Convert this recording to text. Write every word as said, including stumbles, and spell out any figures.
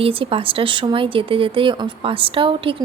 দিয়েছি পাঁচটার সময়, যেতে যেতেই পাঁচটাও ঠিক।